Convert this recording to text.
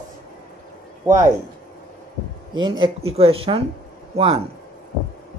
Y in equation 1.